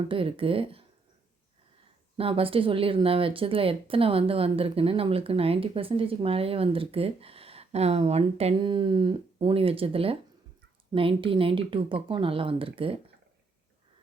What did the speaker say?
மட்டும் இருக்குது. நான் ஃபஸ்ட்டே சொல்லியிருந்தேன் வச்சதில் எத்தனை வந்திருக்குன்னு. நம்மளுக்கு 90%க்கு மேலேயே வந்திருக்கு. 110 ஊனி வச்சதில் 90, 92 பக்கம் நல்லா வந்திருக்கு.